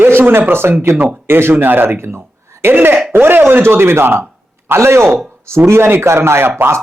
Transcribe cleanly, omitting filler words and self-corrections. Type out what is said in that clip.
യേശുവിനെ പ്രസംഗിക്കുന്നു, യേശുവിനെ ആരാധിക്കുന്നു. എന്റെ ഒരേ ഒരു ചോദ്യം ഇതാണ്, അല്ലയോ സുറിയാനിക്കാരനായ